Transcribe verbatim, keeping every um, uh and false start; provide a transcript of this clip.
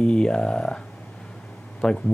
Uh, like.